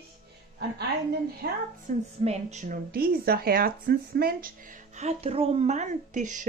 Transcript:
An einen Herzensmenschen und dieser Herzensmensch hat romantische.